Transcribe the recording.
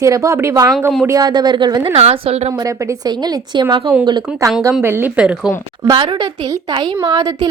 சிறப்பு. அப்படி வாங்க முடியாதவர்கள் வந்து நான் சொல்கிற முறைப்படி செய்யுங்கள். நிச்சயமாக உங்களுக்கும் தங்கம் வெள்ளி பெருகும். வருடத்தில் தை மாதத்தில்.